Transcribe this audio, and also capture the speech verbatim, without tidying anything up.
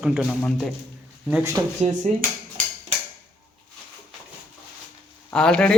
కుంటున్నాం అంతే. నెక్స్ట్ వచ్చేసి ఆల్రెడీ.